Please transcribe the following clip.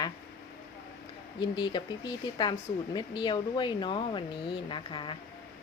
ยินดีกับพี่ๆที่ตามสูตรเม็ดเดียวด้วยเนาะวันนี้นะคะ